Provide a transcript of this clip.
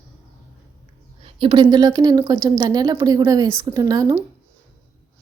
ఇప్పుడు ఇందులోకి నేను కొంచెం ధనియాల పొడి కూడా వేసుకుంటున్నాను.